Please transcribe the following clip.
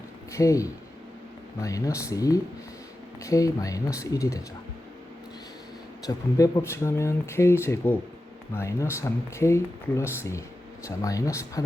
K 마이너스 2, K 마이너스 1이 되죠. 자, 분배 법칙 하면 K제곱 마이너스 3K 플러스 2. 자, 마이너스 8.